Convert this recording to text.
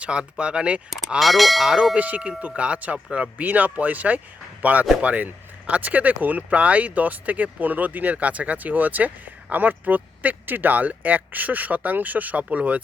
ছাদ বাগানে আরও বেশি কিন্তু গাছ আপনারা বিনা পয়সায় বাড়াতে পারেন। আজকে দেখুন প্রায় 10 থেকে 15 দিনের কাছাকাছি হয়েছে, আমার প্রত্যেকটি ডাল 100% সফল হয়েছে।